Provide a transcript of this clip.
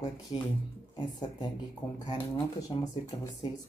Aqui essa tag com carinho, que eu já mostrei pra vocês.